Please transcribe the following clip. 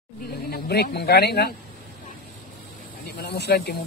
Mo break man gani na. Hindi man na mo slide kay mo.